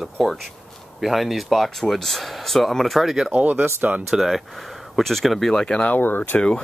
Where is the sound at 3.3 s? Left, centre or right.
Right.